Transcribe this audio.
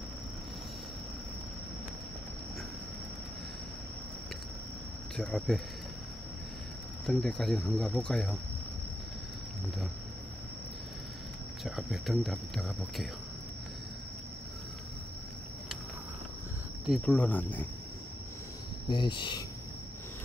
저 앞에 등대까지 한번 가볼까요? 저 앞에 등대 한번 들어가 볼게요. 띠 둘러놨네. 4시.